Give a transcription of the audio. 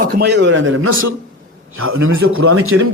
Bakmayı öğrenelim. Nasıl? Ya önümüzde Kur'an-ı Kerim.